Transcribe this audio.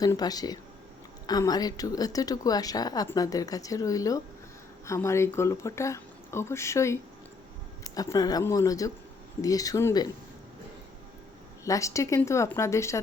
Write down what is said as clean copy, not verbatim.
পাশে। আমার এতটুকু আশা আপনাদের কাছে রইল। আমার এই গল্পটা অবশ্যই আপনারা মনোযোগ দিয়ে শুনবেন। লাস্টে কিন্তু আপনাদের সাথে।